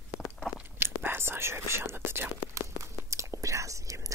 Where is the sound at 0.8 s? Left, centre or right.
Right.